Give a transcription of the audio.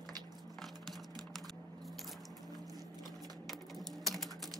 (no speech)